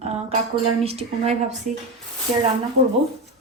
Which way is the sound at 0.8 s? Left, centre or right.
Right.